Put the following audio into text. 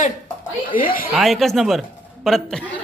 हा एकच नंबर परत.